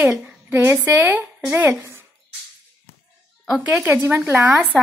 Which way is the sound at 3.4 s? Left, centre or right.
Centre.